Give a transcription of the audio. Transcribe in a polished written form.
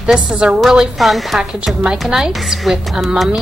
This is a really fun package of Micanites with a mummy